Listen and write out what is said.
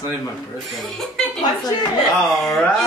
Not even my birthday. Punch it! All right.